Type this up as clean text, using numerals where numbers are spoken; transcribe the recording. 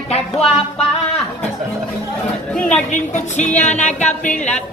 Kagwapa. Naglingkod siya nagabila.